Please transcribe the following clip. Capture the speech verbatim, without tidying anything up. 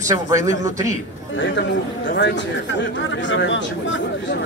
Войны внутри. Поэтому давайте мы призываем к чему? Мы призываем.